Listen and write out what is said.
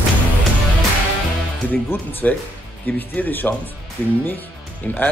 Für den guten Zweck gebe ich dir die Chance, gegen mich im 1